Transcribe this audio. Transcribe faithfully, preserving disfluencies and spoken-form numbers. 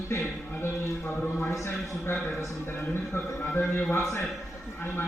ते आदरणीय बाबुराव माळी साहेब स्वीकारतात असं मी त्यांना विनंती करतो. आदरणीय वाघ साहेब आणि.